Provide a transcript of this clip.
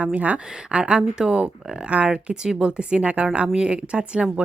সামিহা। আর আমি তো আর কিছুই বলতেছি না, কারণ আমি চাচ্ছিলাম।